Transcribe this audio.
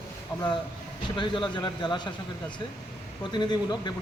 আমরা সিপাহীজলা জেলার জেলা শাসকের কাছে প্রতিনিধিমূলক।